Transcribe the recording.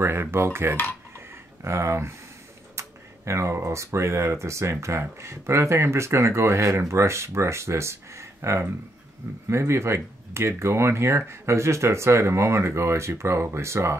Overhead bulkhead. And I'll spray that at the same time. But I think I'm just going to go ahead and brush this. Maybe if I get going here. I was just outside a moment ago, as you probably saw.